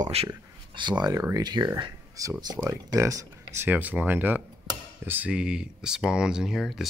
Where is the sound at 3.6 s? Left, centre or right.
Centre.